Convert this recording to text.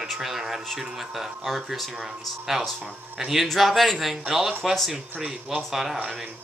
A trailer and I had to shoot him with armor-piercing rounds. That was fun. And he didn't drop anything. And all the quests seemed pretty well thought out. I mean,